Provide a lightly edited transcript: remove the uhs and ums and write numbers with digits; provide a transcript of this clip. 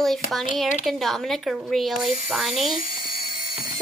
Really funny. Eric and Dominic are really funny.